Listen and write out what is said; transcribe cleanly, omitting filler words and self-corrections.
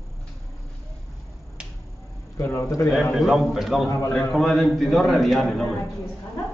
Pero no te pedía Perdón, perdón. Ah, vale, 3,72 radianes, no me.